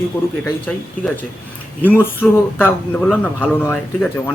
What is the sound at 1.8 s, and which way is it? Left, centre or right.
A man's voice, centre.